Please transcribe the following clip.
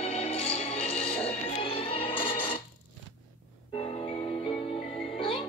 I'm